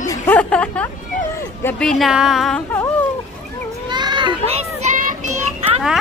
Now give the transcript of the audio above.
Gabi na. Oh. Ha?